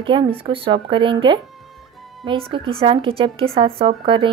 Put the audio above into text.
के हम इसको सर्व करेंगे। मैं इसको किसान केचप के साथ सर्व कर रही।